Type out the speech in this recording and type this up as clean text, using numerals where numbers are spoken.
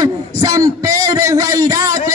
San Pedro, Huayraco.